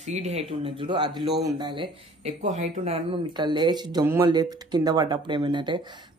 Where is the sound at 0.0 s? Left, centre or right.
Right.